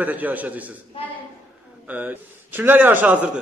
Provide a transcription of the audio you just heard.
Tək yarışacaqsınız? Bəli. Kimlər yarışa hazırdır?